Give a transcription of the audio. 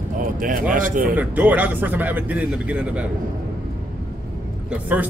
Oh damn, that's from the door. That was the first time I ever did it in the beginning of the battle. The first.